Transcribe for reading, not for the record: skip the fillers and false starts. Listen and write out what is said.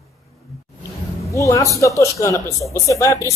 O laço da Toscana, pessoal. Você vai abrir